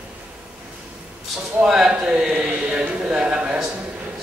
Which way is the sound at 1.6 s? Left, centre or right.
Centre.